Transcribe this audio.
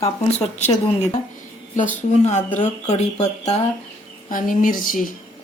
कापून स्वच्छ धुवून घेतला. लसूण, अद्रक, कढीपत्ता आणि मिरची.